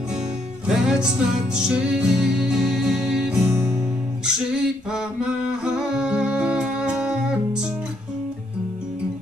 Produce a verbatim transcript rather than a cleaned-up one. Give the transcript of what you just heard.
That's not the shape, the shape of my heart.